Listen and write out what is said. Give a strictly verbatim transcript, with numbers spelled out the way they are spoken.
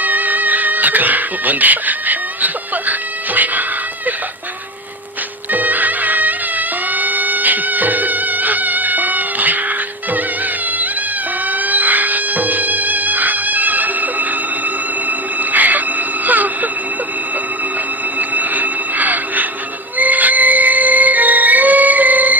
அக்கா வந்து.